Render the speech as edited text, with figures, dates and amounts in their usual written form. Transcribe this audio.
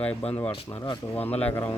ఇబ్బంది పడుతున్నారు. అటు వందల ఎకరం.